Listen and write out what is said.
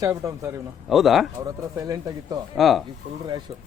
ಆಗ್ಬಿಟ್ಟವ್ನು sir ಇವನು. ಹೌದಾ? ಅವ್ರ ಹತ್ರ ಸೈಲೆಂಟ್ ಆಗಿತ್ತು. ಈಗ ಫುಲ್ ರ್ಯಾಶು.